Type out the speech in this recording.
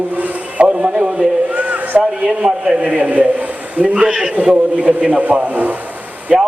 ಅವ್ರ ಮನೆಗೆ ಹೋದೆ. "ಸರ್, ಏನು ಮಾಡ್ತಾ ಇದ್ದೀರಿ?" ಅಂದೆ. "ನಿಂದೇ ಪುಸ್ತಕ ಓದ್ಲಿಕ್ಕತ್ತೀನಪ್ಪ" ಅಂದರು. ಯಾವ